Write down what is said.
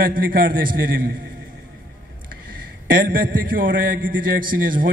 Kıymetli kardeşlerim, elbette ki oraya gideceksiniz.